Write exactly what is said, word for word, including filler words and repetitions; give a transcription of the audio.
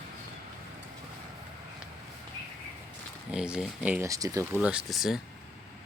এই যে এই গাছটিতে ফুল আসতেছে।